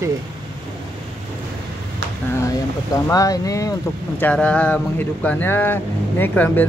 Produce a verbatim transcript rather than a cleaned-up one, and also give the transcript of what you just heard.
Nah, yang pertama ini untuk cara menghidupkannya, ini keran.